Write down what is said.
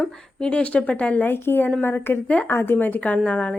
Video ഇഷ്ടപ്പെട്ടാൽ like ചെയ്യാനും മറക്കരുത്. ആദ്യമായിട്ട് കാണുന്ന ആളാണ്.